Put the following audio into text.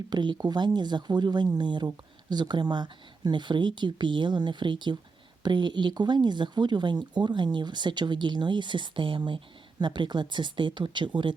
При лікуванні захворювань нирок, зокрема нефритів, пієлонефритів, при лікуванні захворювань органів сечовидільної системи, наприклад, циститу чи уретриту.